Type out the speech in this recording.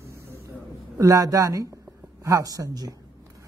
لادانی هاوسەنگی.